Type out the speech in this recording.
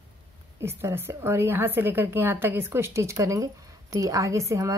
इस तरह से, और यहाँ से लेकर के यहाँ तक इसको स्टिच करेंगे तो ये आगे से हमारा।